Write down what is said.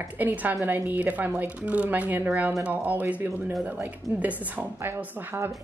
Anytime that I need, if I'm like moving my hand around, then I'll always be able to know that like this is home. I also have